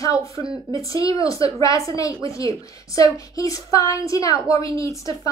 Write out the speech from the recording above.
Help from materials that resonate with you. So he's finding out what he needs to find.